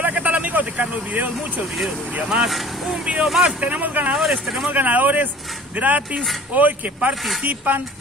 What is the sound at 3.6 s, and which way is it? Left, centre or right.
Speech, right.